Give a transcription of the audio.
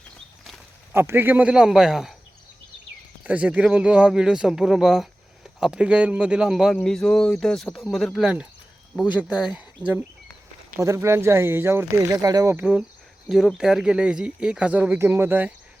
आफ्रिकेमधील आंबा आहे हा. तर शेतकरी बंधू, हा व्हिडिओ संपूर्ण पहा. आफ्रिकेमधील आंबा मी जो इथं स्वतः मदर प्लांट बघू शकताय, मदर प्लांट जे आहे ह्याच्यावरती ह्याच्या काड्या वापरून जे रोप तयार केले, ह्याची 1000 रुपये किंमत आहे.